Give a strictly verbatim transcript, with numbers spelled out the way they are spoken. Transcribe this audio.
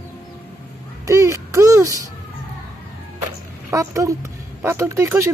Tikus. Patung, patung tikus.